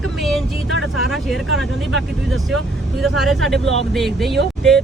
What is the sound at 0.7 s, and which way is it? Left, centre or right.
Speech, left.